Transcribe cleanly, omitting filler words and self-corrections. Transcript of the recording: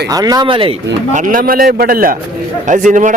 അണ്ണാമലൈ, അണ്ണാമലൈ ഇവിടെ അല്ല, അത് സിനിമയുടെ.